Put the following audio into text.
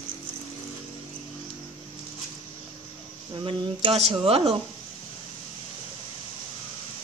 Rồi mình cho sữa luôn.